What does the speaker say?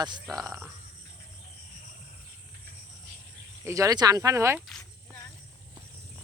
রাস্তা। এই জলে চান ফান হয়?